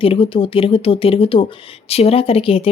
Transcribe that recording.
తిరుగుతూ తిరుగుతూ తిరుగుతూ చివరాఖరికి అయితే.